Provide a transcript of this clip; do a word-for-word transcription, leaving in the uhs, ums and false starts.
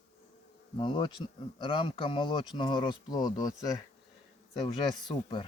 Молоч... Рамка молочного розплоду. Оце, це вже супер.